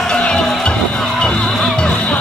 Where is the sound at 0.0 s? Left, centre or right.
Centre.